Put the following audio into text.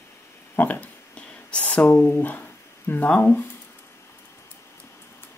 Okay, so now.